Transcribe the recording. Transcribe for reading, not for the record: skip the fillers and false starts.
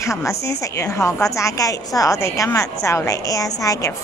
琴日先食完韓國炸雞，所以我哋今日就嚟 Airside 嘅。